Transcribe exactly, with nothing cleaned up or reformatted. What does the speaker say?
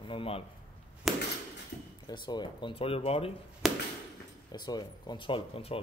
Normal. Eso es. Control your body. Eso es. Control, control.